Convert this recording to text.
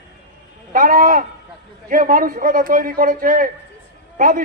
তারা যে মানসিকতা তৈরি করেছে।